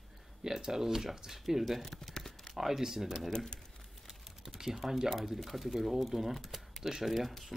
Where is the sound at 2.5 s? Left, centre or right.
Centre.